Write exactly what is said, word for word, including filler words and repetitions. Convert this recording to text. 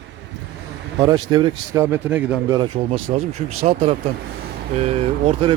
Araç Devrek istikametine giden bir araç olması lazım. Çünkü sağ taraftan e, orta.